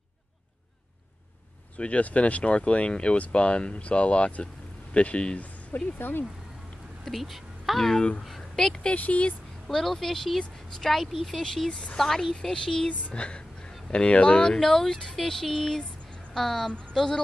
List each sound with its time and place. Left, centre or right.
1.8 s speech: left
5.9 s speech: left
7.1 s speech: centre
8.9 s speech: left
9.7 s a woman's voice: centre
11.7 s speech: left
12.0 s a woman's voice: centre